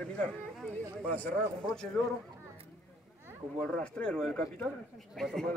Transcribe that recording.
Terminar, para cerrar con broche de oro, como el rastrero del capitán, va a tomar.